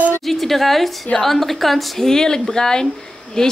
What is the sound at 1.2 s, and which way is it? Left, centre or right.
A woman's voice, centre.